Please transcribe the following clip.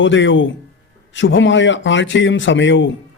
ശുഭമായ ആഴ്ചയും സമയവും.